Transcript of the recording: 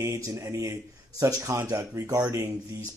Engage in any such conduct regarding these.